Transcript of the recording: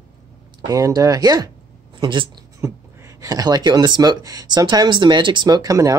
And yeah, just I like it when the smoke, sometimes the magic smoke coming out.